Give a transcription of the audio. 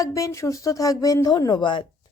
থাকবেন, সুস্থ থাকবেন, ধন্যবাদ।